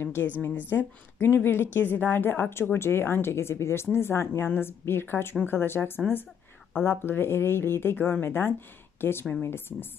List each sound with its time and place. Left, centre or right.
0.0 s a woman's voice: left